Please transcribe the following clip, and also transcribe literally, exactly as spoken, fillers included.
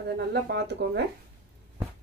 அதை நல்லா பார்த்துக்கோங்க.